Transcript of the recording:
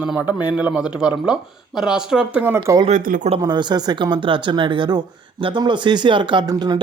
అనమాట మే నెల మొదటి వారంలో. మరి రాష్ట్ర వ్యాప్తంగా ఉన్న కౌలు రైతులు కూడా మన వ్యవసాయ శాఖ మంత్రి అచ్చెన్నాయుడు గారు గతంలో CCR card ఉంటుందంటే.